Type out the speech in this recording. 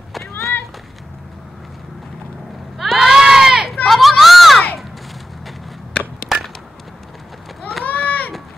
3-1. 5! Ball, ball, ball! 1.